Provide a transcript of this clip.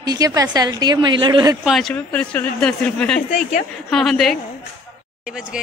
ये क्या फैसिलिटी है, महिला टॉयलेट 5 रुपये, पुरुष टॉयलेट 10 रुपये। ऐसा ही क्या? हाँ देख। बज गए।